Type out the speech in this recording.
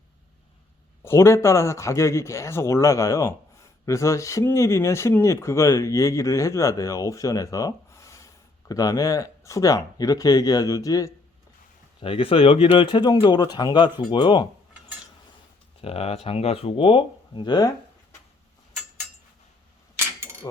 골에 따라서 가격이 계속 올라가요. 그래서 10립이면 10립 그걸 얘기를 해줘야 돼요. 옵션에서. 그 다음에 수량 이렇게 얘기해 주지. 자, 여기서 여기를 최종적으로 잠가 주고요. 자, 잠가 주고 이제.